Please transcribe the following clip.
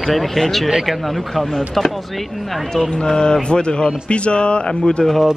Kleinigheidje, ik en dan ook gaan tapas eten en toen voeder gaan een pizza en moeder gaat.